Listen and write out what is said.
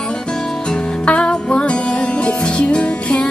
I wonder if you can.